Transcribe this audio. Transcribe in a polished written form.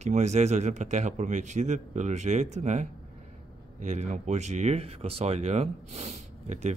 Que Moisés olhando para a terra prometida, pelo jeito, né? Ele não pôde ir, ficou só olhando. Ele teve